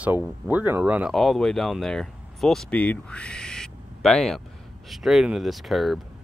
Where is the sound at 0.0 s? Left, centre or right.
Centre.